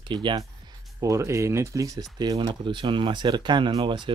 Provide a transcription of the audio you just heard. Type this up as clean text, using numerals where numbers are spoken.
Que ya por Netflix esté una producción más cercana, ¿no? Va a ser.